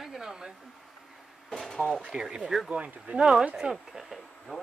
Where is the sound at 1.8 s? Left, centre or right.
Centre.